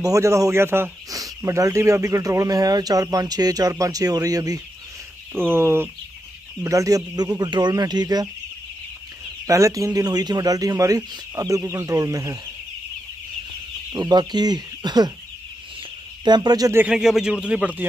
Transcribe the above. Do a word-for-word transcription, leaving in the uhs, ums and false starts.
बहुत ज़्यादा हो गया था। मोर्टेलिटी भी अभी कंट्रोल में है, चार पाँच छः चार पाँच छः हो रही है अभी। तो मोर्टेलिटी अब बिल्कुल कंट्रोल में है, ठीक है। पहले तीन दिन हुई थी मोर्टेलिटी हमारी, अब बिल्कुल कंट्रोल में है। तो बाकी टेम्परेचर देखने की अभी ज़रूरत नहीं पड़ती।